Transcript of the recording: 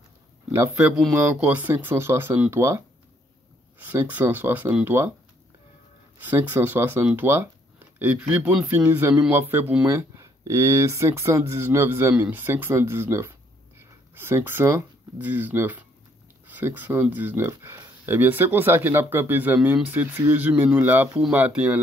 N ap fè pou mwen ankò 563, 563, 563. Epi pou n fini zanmi m, w ap fè pou mwen 519 zanmi m, 519, 519, 519. Ebyen, se konsa ke n ap kanpe zanmi m, se ti rezime nou la pou maten an.